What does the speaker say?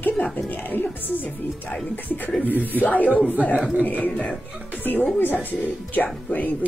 Him up in the air, he looks as if he's diving because he couldn't fly over me. Because he always had to jump when he was.